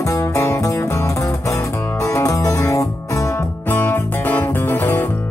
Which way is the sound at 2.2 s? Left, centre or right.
Left.